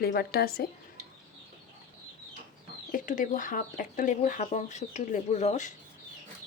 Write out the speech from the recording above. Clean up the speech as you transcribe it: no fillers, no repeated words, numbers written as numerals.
ফ্লেভারটা আসে। একটু দেবো একটা লেবুর হাফ অংশ একটু লেবুর রস।